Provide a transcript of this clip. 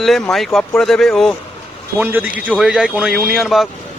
Mic of করে দেবে ও phone যদি কিছু হয়ে যায় কোনো ইউনিয়ন বা।